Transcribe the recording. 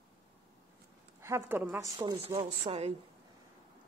I have got a mask on as well, so.